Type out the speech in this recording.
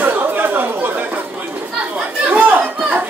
Вот это твое.